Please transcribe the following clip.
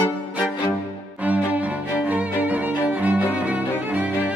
(no speech)